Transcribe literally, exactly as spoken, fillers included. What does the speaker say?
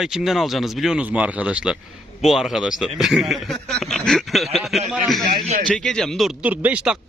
Kimden alacaksınız biliyorsunuz mu arkadaşlar? Bu arkadaşlar. Çekeceğim, dur dur beş dakika.